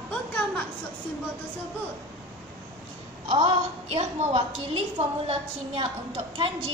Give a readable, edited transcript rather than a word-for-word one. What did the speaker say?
Apakah maksud simbol tersebut? Oh, ia mewakili formula kimia untuk kanji.